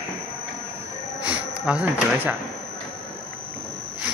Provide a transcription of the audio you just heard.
老师，你折一下。